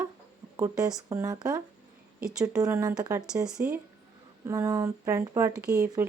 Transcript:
కుట్టేసుకున్నాక ఈ చుట్టూరున్నంత కట్ చేసి మనం ఫ్రంట్ పార్ట్కి.